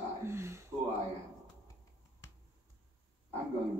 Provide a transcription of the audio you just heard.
Who I am. I'm going.